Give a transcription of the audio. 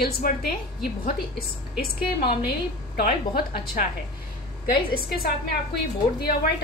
Skills बढ़ते हैं। ये बहुत ही इसके मामले में टॉय बहुत अच्छा है। गाइज इसके साथ में आपको ये बोर्ड दिया हुआ है।